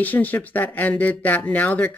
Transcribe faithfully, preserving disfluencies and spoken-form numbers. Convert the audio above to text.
Relationships that ended that now they're